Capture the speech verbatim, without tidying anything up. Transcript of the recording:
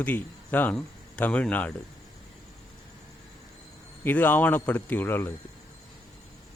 தான் தமிழ்நாடு. இது ஆவணப்படுத்தியுள்ளது.